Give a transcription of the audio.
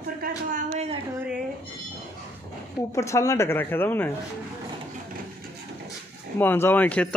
ऊपर का तो आवेगा डोरे। ऊपर छालना ढक रखा था मैंने। मान जावा खेत।